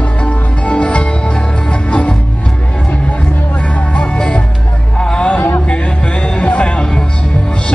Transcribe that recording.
I woke up and found it.